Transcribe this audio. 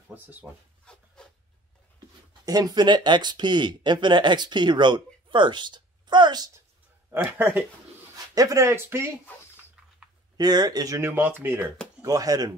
What's this one? Infinite XP. Infinite XP wrote first. First! All right. Infinite XP, here is your new multimeter. Go ahead and